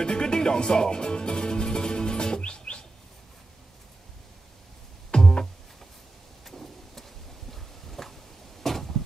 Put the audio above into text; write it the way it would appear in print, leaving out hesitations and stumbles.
Ding dong song.